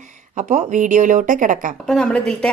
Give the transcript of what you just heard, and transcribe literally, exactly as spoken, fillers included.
അപ്പോൾ വീഡിയോയിലോട്ട് കിടക്കാം. അപ്പോൾ നമ്മൾ ഇതിലത്തെ